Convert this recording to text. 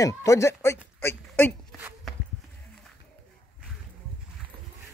Tô dizendo. Ai, ai, ai.